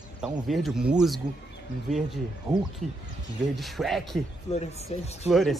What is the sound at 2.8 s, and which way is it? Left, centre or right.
Speech, right.